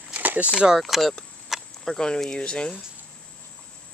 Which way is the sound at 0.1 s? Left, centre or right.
Right.